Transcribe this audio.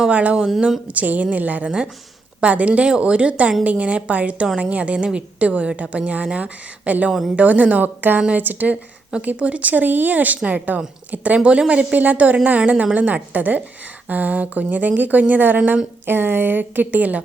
വളമോ ഒന്നും ചെയ്യുന്നില്ലായിരുന്നു. അപ്പം അതിന്റെ ഒരു തണ്ടിങ്ങനെ പഴുത്തുണങ്ങി അതിൽ നിന്ന് വിട്ടുപോയി കേട്ടോ. അപ്പം ഞാൻ വല്ലതും ഉണ്ടോയെന്ന് നോക്കാമെന്ന് വെച്ചിട്ട് നോക്കിയപ്പോൾ ഒരു ചെറിയ കഷ്ണം കേട്ടോ. ഇത്രയും പോലും വലിപ്പമില്ലാത്ത ഒരെണ്ണമാണ് നമ്മൾ നട്ടത്. കുഞ്ഞിതെങ്കിൽ കുഞ്ഞിതൊരെണ്ണം കിട്ടിയല്ലോ.